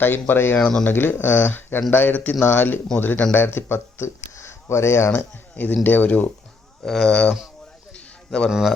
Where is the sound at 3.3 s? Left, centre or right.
Left.